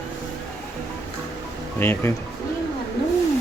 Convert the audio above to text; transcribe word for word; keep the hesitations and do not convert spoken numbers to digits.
นี่พี่ นี่ค่ะนุ่ม